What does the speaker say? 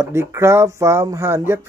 สดีครับ ฟาร์มห่านยักษ์